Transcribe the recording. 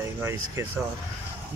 आएगा इसके साथ।